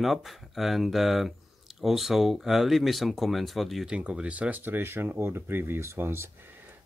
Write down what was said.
Up, and also leave me some comments. What do you think of this restoration or the previous ones?